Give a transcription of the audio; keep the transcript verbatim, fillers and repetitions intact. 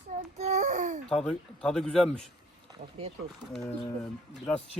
Tadı, tadı güzelmiş. Afiyet olsun. Ee, biraz çiğ.